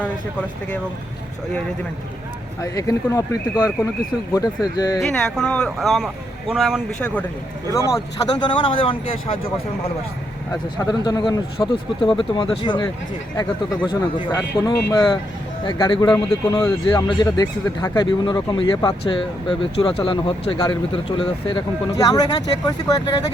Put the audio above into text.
হয়েছে কলেজ থেকে এবং রেজিমেন্ট থেকে। আর এখানে কোনো অপ্রীতিকর কোনো কিছু ঘটেছে যে? জি না, এখনো কোনো এমন বিষয় ঘটেনি এবং সাধারণ জনগণ আমাদের অনেকে সাহায্য করছে এবং ভালোবাসছে। আচ্ছা, সাধারণ জনগণ স্বতঃস্ফূর্তভাবে তোমাদের সঙ্গে একাত্মতা ঘোষণা করছে। আর কোনো গাড়ি ঘোড়ার মধ্যে কোনো যে আমরা যেটা দেখছি যে ঢাকায় বিভিন্ন রকম ইয়ে পাচ্ছে, চোরাচালান হচ্ছে, গাড়ির ভিতরে চলে যাচ্ছে, এরকম কোনো কিছু? আমরা এখানে চেক করেছি কয়েকটা গাড়িতে।